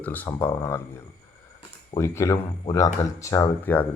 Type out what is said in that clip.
സംഭാവന നൽകിയത്. ഒരിക്കലും ഒരു അകൽച്ച വ്യക്തി.